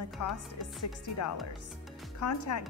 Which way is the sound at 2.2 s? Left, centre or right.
Left.